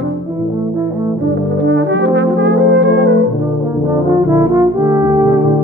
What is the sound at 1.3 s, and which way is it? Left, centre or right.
Brass instrument, right.